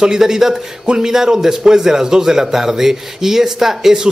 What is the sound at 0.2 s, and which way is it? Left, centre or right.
A man's voice, centre.